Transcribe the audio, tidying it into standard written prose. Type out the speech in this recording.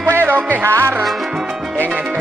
Puedo quejar en este.